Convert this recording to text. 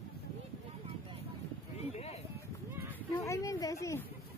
No, I mean, Bessie.